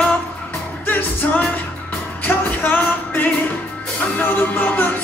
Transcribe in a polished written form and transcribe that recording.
This time can't hurt me. Another moment.